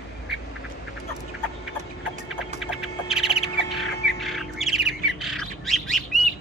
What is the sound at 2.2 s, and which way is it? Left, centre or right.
Bird, centre.